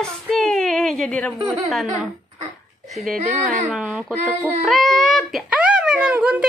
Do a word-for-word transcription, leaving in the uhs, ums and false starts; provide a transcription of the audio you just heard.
Nih, jadi rebutan loh. Si Dede mah emang kutu kupret ya. Ah, mainan gunting.